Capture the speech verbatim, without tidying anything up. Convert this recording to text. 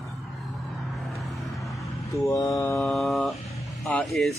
ตัว อาร์ เอ